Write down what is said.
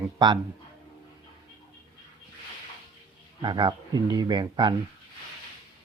งปัน นะครับยินดีแบ่งปัน